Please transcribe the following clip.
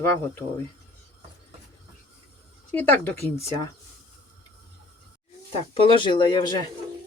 Два готові. І так до кінця. Так, положила я вже.